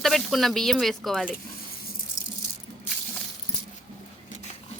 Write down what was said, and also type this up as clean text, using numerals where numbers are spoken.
పెట్టుకున్న బియ్యం వేసుకోవాలి.